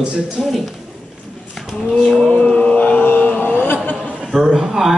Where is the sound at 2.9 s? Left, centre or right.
Left.